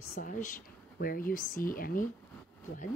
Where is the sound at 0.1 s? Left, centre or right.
Left.